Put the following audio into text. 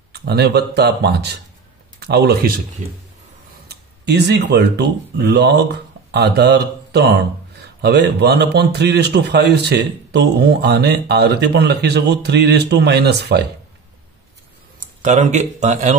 અને વત્તા 5, આવું લખી શકીએ. Is equal to log આધાર 3. હવે 1 upon 3 raise to 5 છે, તો હું આને આ રીતે પણ લખી શકું, 3 raise to -5, કારણ કે એનો.